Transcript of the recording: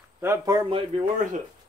That part might be worth it.